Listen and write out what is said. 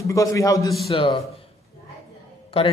Because we have this current.